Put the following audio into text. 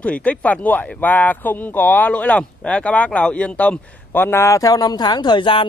Thủy kích phạt nguội và không có lỗi lầm. Đấy, các bác nào yên tâm. Còn theo năm tháng thời gian.